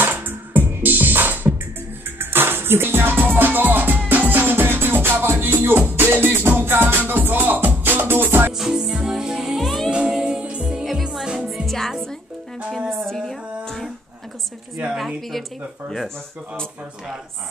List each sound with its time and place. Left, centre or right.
0.0 s music: right
8.5 s music: centre
10.9 s music: centre
12.9 s a sound: centre
15.0 s speech: centre